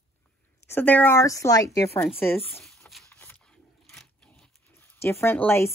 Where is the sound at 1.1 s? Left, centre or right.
Left.